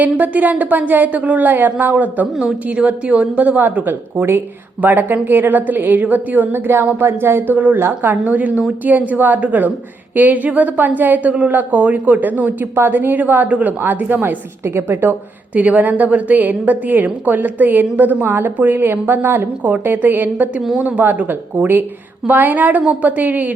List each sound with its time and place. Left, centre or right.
0.2 s a woman's voice: right
6.5 s speech: right
7.5 s a woman's voice: right
7.8 s speech: right
8.1 s a woman's voice: right
14.6 s a woman's voice: right
15.5 s a woman's voice: right
18.3 s speech: right
18.5 s a woman's voice: right